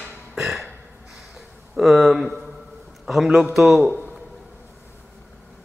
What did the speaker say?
हम लोग तो।